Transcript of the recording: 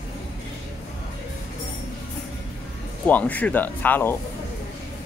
广式的茶楼。